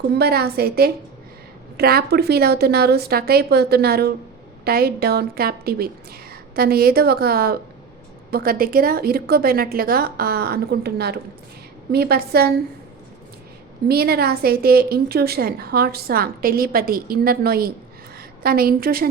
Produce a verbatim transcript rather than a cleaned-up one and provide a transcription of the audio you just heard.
కుంభరాశి అయితే trapped feel అవుతున్నారు, స్టక్ అయిపోతున్నారు, tight down, captive. తను ఏదో ఒక ఒక దగ్గర ఇరుక్కోపోయినట్లుగా అనుకుంటున్నారు మీ పర్సన్. మీనరాశి అయితే intuition, heart song, telepathy, inner knowing. తన ఇంట్యూషన్.